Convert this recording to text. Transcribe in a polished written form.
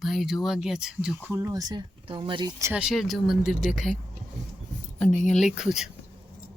ભાઈ જોવા ગયા છે, જો ખુલ્લું હશે તો અમારી ઈચ્છા છે જો મંદિર દેખાય. અને અહીંયા લખ્યું છે.